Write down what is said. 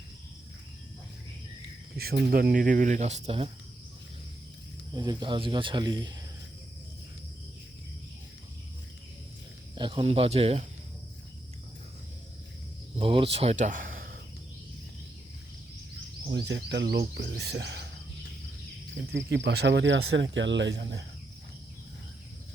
কি সুন্দর নিরিবিলি রাস্তা, হ্যাঁ? এই যে গাছগাছালি। এখন বাজে ভোর 6টা। ওই যে একটা লোক বেরোইছে, কিন্তু কি বাসা বাড়ি আছে নাকি আল্লাহ জানে।